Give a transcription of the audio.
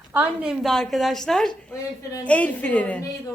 Annem de arkadaşlar O el freni. El freni. Neydi?